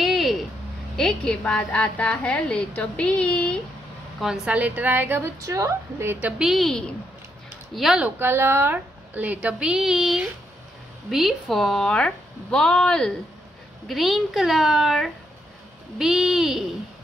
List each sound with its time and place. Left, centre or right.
0.0 s a sound: centre
0.9 s a woman's voice: centre
4.2 s a woman's voice: centre
5.4 s a woman's voice: right
6.2 s a child's voice: centre
8.2 s a woman's voice: right
8.7 s a woman's voice: centre
13.8 s a child's voice: centre